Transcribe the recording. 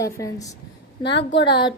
Friends. నాకు కూడా.